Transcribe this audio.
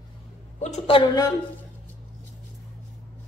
고춧가루는